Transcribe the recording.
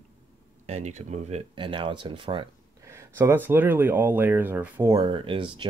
And you could move it, and now it's in front. So that's literally all layers are for, is